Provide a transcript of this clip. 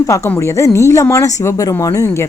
பார்க்க முடியாத நீளமான சிவபெருமானும் இங்கே.